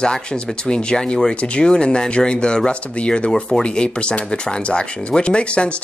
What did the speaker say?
Transactions between January to June, and then during the rest of the year there were 48% of the transactions, which makes sense.